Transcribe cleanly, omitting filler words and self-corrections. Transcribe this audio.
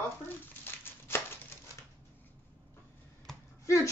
Offer. Future.